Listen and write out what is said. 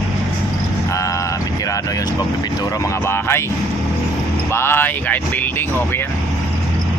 Veterano yun sa pagpipintura mga bahay. Bahay, kahit building, okay yan.